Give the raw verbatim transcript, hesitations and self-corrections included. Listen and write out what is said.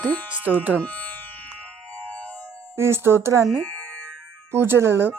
స్తోత్రం. ఈ స్తోత్రాన్ని పూజలలో.